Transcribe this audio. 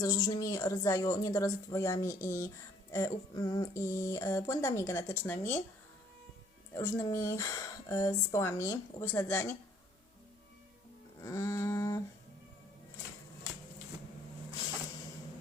Z różnymi rodzaju niedorozwojami i błędami genetycznymi, różnymi zespołami upośledzeń.